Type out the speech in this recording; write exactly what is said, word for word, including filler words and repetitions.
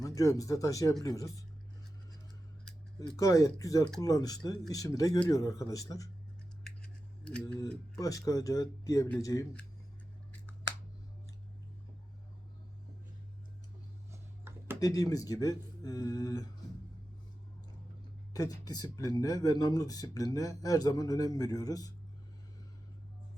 Cebimizde taşıyabiliyoruz. Gayet güzel, kullanışlı, işimi de görüyor arkadaşlar. Başkaca diyebileceğim dediğimiz gibi e, tetik disiplinine ve namlu disiplinine her zaman önem veriyoruz.